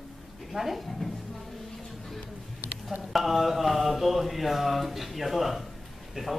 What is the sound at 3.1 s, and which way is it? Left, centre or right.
A woman's voice, centre.